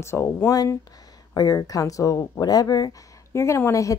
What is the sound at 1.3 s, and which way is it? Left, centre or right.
A woman's voice, left.